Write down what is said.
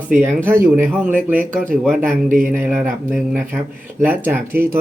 เสียงถ้าอยู่ในห้องเล็กๆ ก็ถือว่าดังดีในระดับหนึ่งนะครับ และจากที่ทด